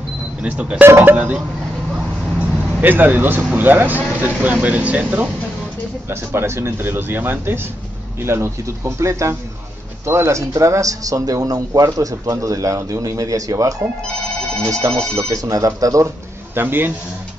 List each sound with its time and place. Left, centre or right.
0.4 s speech: centre
0.8 s speech: right
1.1 s speech: centre
2.8 s speech: right
6.0 s speech: right
15.0 s speech: right
16.5 s speech: right